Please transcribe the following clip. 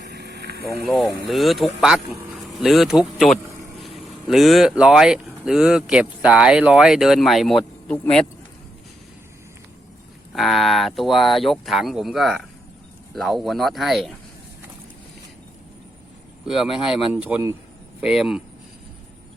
โล่งๆหรือทุกปลั๊กหรือทุกจุด หรือร้อยหรือเก็บสายร้อยเดินใหม่หมดทุกเม็ด ตัวยกถังผมก็ เหลาหัวน็อตให้ เพื่อไม่ให้มันชนเฟรม